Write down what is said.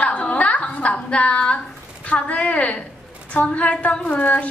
정답? 정답. 다들 전 활동 후.